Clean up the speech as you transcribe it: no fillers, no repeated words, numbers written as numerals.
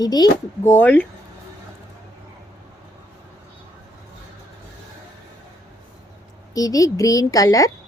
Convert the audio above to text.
ఇది గోల్డ్, ఇది green colour.